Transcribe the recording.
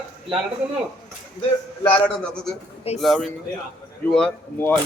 ഇത് ലാലേട്ടൻ തന്നത്. Loving you are.